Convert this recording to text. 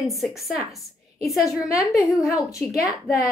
Success. He says, remember who helped you get there.